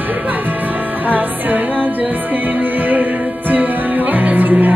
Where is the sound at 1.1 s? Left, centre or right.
Right.